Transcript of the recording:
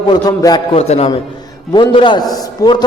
প্রথম ব্যাট করতে নামে। বন্ধুরা, প্রথম।